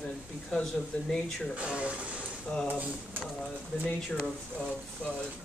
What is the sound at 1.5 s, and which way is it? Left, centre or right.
Speech, right.